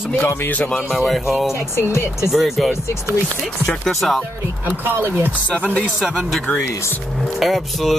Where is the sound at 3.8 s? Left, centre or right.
Centre.